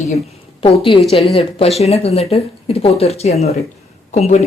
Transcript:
പോത്ത് ചോദിച്ചാലും ചിലപ്പോൾ പശുവിനെ തിന്നിട്ട് ഇത് പോത്തിറച്ചിയാന്ന് പറയും. കൊമ്പിന്.